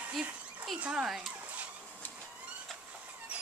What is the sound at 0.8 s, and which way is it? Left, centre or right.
Speech, centre.